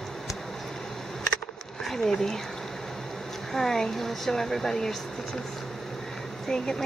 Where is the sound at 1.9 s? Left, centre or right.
Centre.